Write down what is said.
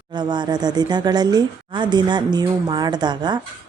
ಮಂಗಳವಾರದ ದಿನಗಳಲ್ಲಿ ಆ ದಿನ ನೀವು ಮಾಡಿದಾಗ.